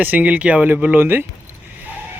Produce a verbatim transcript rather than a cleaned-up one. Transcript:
Single key అవైలబుల్లో ఉంది.